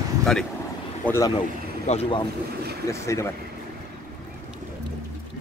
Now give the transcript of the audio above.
Tady, pojďte za mnou, ukážu vám, kde se sejdeme.